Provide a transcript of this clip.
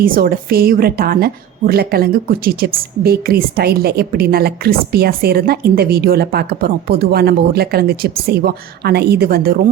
குட்டீஸோட ஃபேவரட்டான உருளைக்கிழங்கு குச்சி சிப்ஸ் பேக்கரி ஸ்டைலில் எப்படி நல்லா கிறிஸ்பியாக செய்கிறது தான் இந்த வீடியோவில் பார்க்க போகிறோம். பொதுவாக நம்ம உருளைக்கிழங்கு சிப்ஸ் செய்வோம், ஆனால் இது வந்து ரொம்ப